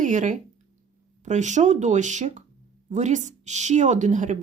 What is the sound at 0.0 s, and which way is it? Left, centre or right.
Speech, right.